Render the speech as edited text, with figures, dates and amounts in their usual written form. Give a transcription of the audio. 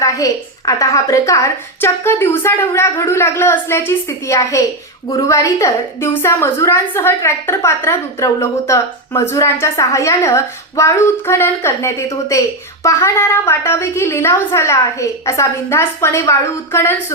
आहे. आता हा प्रकार चक्क दिवसाढवळ्या घडू लागलं असल्याची स्थिती आहे. गुरुवारी तर दिवसा मजुरांसह ट्रॅक्टर पात्रात उतरवलं होतं. मजुरांच्या सहाय्यानं वाळू उत्खनन करण्यात येत होते. पाहणारा वाटावे की लिलाव झाला आहे असा बिनधास्तपणे वाळू उत्खनन.